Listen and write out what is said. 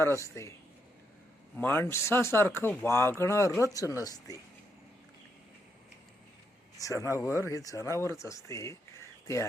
असते, माणसासारखं वागणारच नसते. जनावर हे जनावरच असते ते.